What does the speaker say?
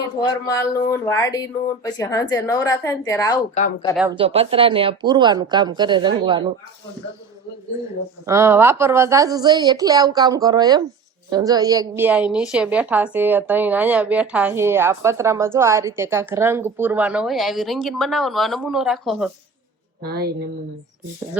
ઢોરમાલનું ને વાડીનું ને પછી સાંજે નવરા થાય ને ત્યારે આવું કામ કરે. આમ જો પતરાને આ પૂરવાનું કામ કરે, રંગવાનું. હા, વાપરવા જાજુ જોઈએ એટલે આવું કામ કરો એમ. જો એક બે અહીં નીચે બેઠા છે, ત્રણ અહીંયા બેઠા છે. આ પતરામાં જો આ રીતે કાંઈક રંગ પૂરવાનો હોય, આવી રંગીન બનાવવાનું. આ નમૂનો રાખો હો. હા, એ નમૂનો.